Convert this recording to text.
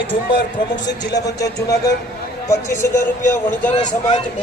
ઠુમ્મર, પ્રમુખ શ્રી જિલ્લા પંચાયત જુનાગઢ, 25,000 રૂપિયા વણઝારા સમાજ.